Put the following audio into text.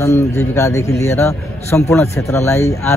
जीविकादेखि लिएर सम्पूर्ण क्षेत्रलाई।